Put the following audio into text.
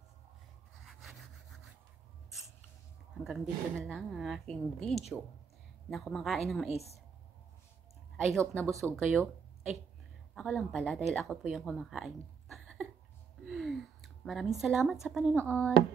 Hanggang dito na lang ang aking video na kumakain ng mais. I hope nabusog kayo. Ay, ako lang pala dahil ako po yung kumakain. Maraming salamat sa panonood.